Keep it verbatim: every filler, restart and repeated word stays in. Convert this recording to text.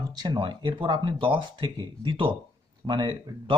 হচ্ছে নয়। এরপর আপনি দশ থেকে দ্বিতীয় মানে।